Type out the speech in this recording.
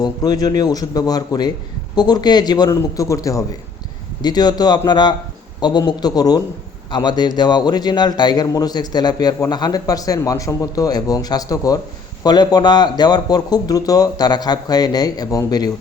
প্রয়োজনীয় ওষুধ ব্যবহার করে পুকুরকে জীবাণুমুক্ত করতে হবে। দ্বিতীয়ত, আপনারা অবমুক্ত করুন। আমাদের দেওয়া original tiger monosex তেলাপিয়ার পোনা 100% মানসম্মত এবং স্বাস্থ্যকর। ফলে পোনা দেওয়ার পর খুব দ্রুত তারা খাপ খাইয়ে নেয় এবং বেড়ে ওঠে।